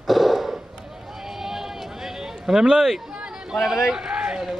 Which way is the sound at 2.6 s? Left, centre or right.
Right.